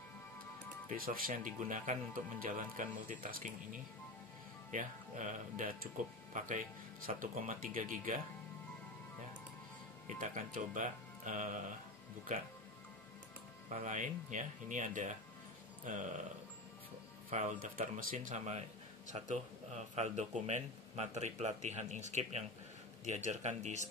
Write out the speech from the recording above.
Resource yang digunakan untuk menjalankan multitasking ini ya, udah cukup pakai 1,3 giga ya. Kita akan coba buka file lain ya. Ini ada file daftar mesin sama satu file dokumen materi pelatihan Inkscape yang diajarkan di